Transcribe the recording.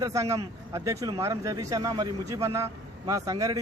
సంఘం అధ్యక్షులు మారం జగదీష్ అన్న మరియు ముజీబ్ అన్న, మా సంగారెడ్డి.